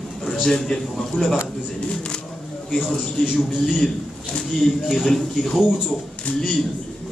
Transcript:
الرجال ديال الحومه كلها باغا تدوز عليه، كيخرجوا كيجيو بالليل، كيغوتوا بالليل.